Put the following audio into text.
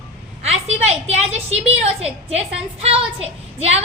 આ સિવાય ત્યાં જે શિબિરો છે, જે સંસ્થાઓ છે, જે આવા